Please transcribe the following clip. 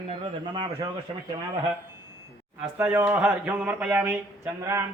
నిర్మమావశోకశమహ్యమావహ. హస్తయోః అర్ఘ్యం సమర్పయామి. చంద్రాం.